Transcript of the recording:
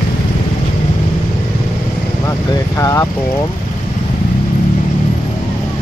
มากเลยครับผม